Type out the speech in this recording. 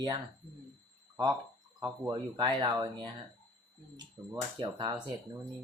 ยง คอกวัวอยู่ใกล้เราอย่างเงี้ยฮะ สมมติว่าเกี่ยวข้าวเสร็จนู่นนี่